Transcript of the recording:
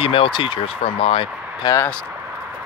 Female teachers from my past.